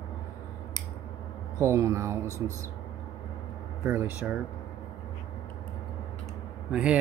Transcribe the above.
Pull one out. This one's fairly sharp. I